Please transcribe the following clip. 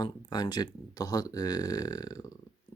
Bence daha